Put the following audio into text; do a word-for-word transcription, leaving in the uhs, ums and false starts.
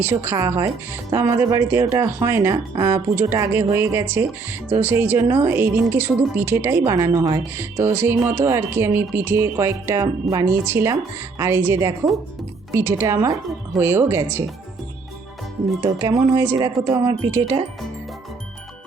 খাওয়া হয়। তো আমাদের বাড়িতে ওটা হয় না, পুজোটা আগে হয়ে গেছে, তো সেই জন্য এই দিনকে শুধু পিঠেটাই বানানো হয়। তো সেই মতো আর কি আমি পিঠে কয়েকটা বানিয়েছিলাম। আর এই যে দেখো পিঠেটা আমার হয়েও গেছে। তো কেমন হয়েছে দেখো তো আমার পিঠেটা।